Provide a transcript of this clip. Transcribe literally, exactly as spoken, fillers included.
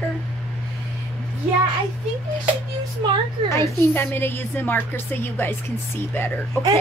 Yeah, I think we should use markers. I think I'm going to use the marker so you guys can see better. Okay.